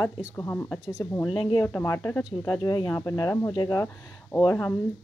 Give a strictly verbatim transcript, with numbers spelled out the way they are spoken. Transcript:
इसको हम अच्छे से भून लेंगे और टमाटर का छिलका जो है यहाँ पर नरम हो जाएगा और हम।